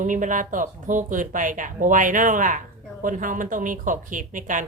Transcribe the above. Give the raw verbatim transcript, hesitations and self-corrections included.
มีเวลาตอบโทรเกินไปกะบ่ไหวเนาะน้องล่ะ คนเฮามันต้องมีขอบเขตในการ